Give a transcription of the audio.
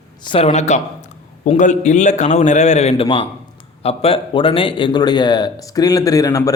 Sir வணக்கம். உங்கள் இல்ல கனவு நிறைவேற வேண்டுமா? அப்போ உடனே எங்களுடைய ஸ்க்ரீனில் தெரிகிற நம்பர்.